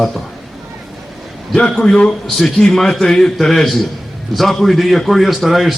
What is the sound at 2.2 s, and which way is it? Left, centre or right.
A man's voice, centre.